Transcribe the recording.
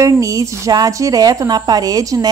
Verniz já direto na parede, né?